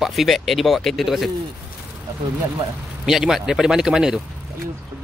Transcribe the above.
Feedback yang dibawa kereta tu rasa? Apa, minyak jimat lah. Minyak jimat daripada mana ke mana tu? Saya pergi.